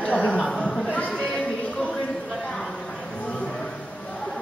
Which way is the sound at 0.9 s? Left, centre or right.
Left.